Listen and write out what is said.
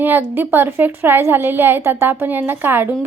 हे अगदी perfect fry झालेले आहेत. आता आपण यांना काढून.